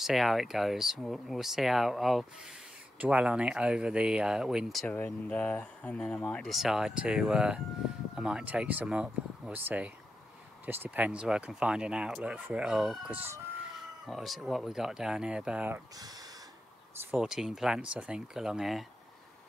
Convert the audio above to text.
See how it goes. We'll see how I'll dwell on it over the winter, and then I might decide to I might take some up. We'll see. Just depends where I can find an outlet for it all, because what was it, what we got down here, about it's 14 plants I think along here.